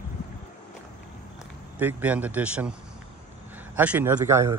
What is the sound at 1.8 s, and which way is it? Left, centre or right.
Speech, centre.